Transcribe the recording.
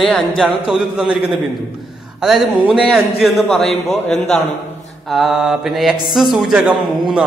5 ആണ് ചോദ്യത്തിൽ തന്നിരിക്കുന്ന ബിന്ദു. അതായത് 3 5 എന്ന് പറയുമ്പോൾ എന്താണ്? പിന്നെ എക്സ് സൂചകം 3.